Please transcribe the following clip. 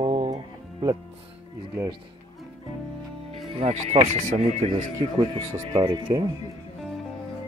Плет изглежда. Значи това са самите дъски, които са старите.